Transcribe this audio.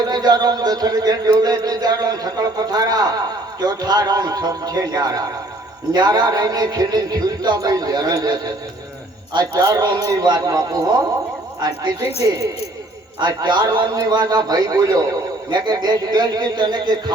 ત્રીજા રોમ દસર ઘેર ડોલે, ત્રીજા રોમ સકળ પથારા, ચોથા રોમ સબ છે ન્યારા. ન્યારા રહીને છેલ્લે છુલતા ભાઈ ઝેરણ લેશે. આ ચાર રોમની વાત બાપુ હો. આ કીધી કે આ ચાર રોમની વાત આ ભાઈ બોલ્યો. મેં કે બેસ બેસ કે તને કે.